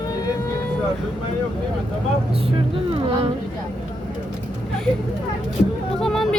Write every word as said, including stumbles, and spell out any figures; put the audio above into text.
Düşürdün mü? O zaman.